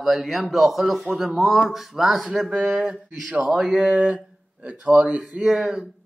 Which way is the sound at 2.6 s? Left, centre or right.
Right.